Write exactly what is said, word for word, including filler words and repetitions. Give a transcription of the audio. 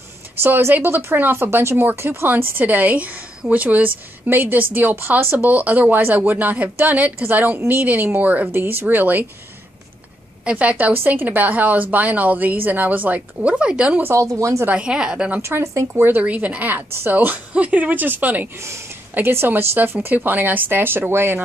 So I was able to print off a bunch of more coupons today, which was made this deal possible. Otherwise, I would not have done it because I don't need any more of these, really. In fact, I was thinking about how I was buying all of these, and I was like, what have I done with all the ones that I had? And I'm trying to think where they're even at, so, which is funny. I get so much stuff from couponing, I stash it away, and